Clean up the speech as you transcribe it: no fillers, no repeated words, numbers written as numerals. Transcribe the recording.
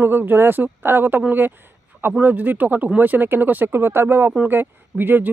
আপোনালোকক জনাই আছোঁ। তাৰ আগত আপোনালোকে আপোনাৰ যদি টকাটো সোমাইছে নে কেনেকৈ চেক কৰিব, তাৰ বাবে আপোনালোকে ভিডিঅ'ৰ।